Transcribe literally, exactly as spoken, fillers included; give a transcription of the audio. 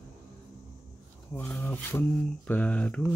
Walaupun baru.